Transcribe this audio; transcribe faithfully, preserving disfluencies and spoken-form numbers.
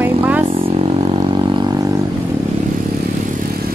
May mass.